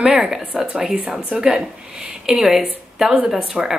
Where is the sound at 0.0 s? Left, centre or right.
Centre.